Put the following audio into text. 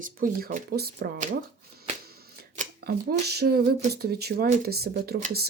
Поїхав по справах. Або ж ви просто відчуваєте себе трохи.